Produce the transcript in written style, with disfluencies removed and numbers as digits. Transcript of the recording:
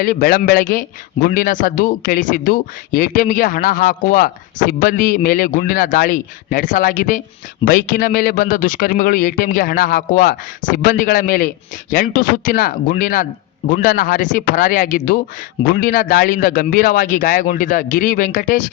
ಬೆಳಂಬೆಳಗ್ಗೆ ಗುಂಡಿನ ಸದ್ದು ಕೇಳಿಸಿದ್ದು, ಎಟಿಎಂಗೆ ಹಣ ಹಾಕುವ ಸಿಬ್ಬಂದಿ ಮೇಲೆ ಗುಂಡಿನ ದಾಳಿ ನಡೆಸಲಾಗಿದೆ. ಬೈಕಿನ ಮೇಲೆ ಬಂದ ದುಷ್ಕರ್ಮಿಗಳು ಎಟಿಎಂಗೆ ಹಣ ಹಾಕುವ ಸಿಬ್ಬಂದಿಗಳ ಮೇಲೆ 8 ಸುತ್ತಿನ ಗುಂಡನ್ನು ಹಾರಿಸಿ ಪರಾರಿಯಾಗಿದ್ದು, ಗುಂಡಿನ ದಾಳಿಯಿಂದ ಗಂಭೀರವಾಗಿ ಗಾಯಗೊಂಡಿದ್ದ ಗಿರಿ ವೆಂಕಟೇಶ್.